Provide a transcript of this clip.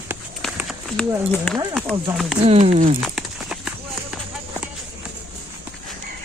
হুম।